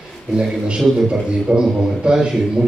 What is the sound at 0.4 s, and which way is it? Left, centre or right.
A man's voice, centre.